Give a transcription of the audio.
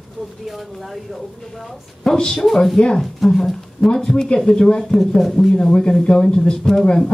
Will the BLM allow you to open the wells? Oh, sure, yeah. Uh-huh. Once we get the directive that we're going to go into this program.